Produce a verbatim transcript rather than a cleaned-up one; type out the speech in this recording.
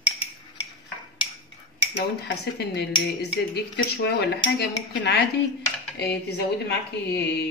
لو انت حسيت ان الزيت جه كتير شوية ولا حاجة ممكن عادي تزودي معاكي.